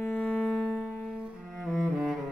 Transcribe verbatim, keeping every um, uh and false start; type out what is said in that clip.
(no speech)